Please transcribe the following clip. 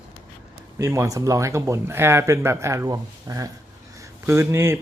มีหมอนสำรองให้ข้างบน แอร์เป็นแบบแอร์รวมนะฮะ พื้นนี่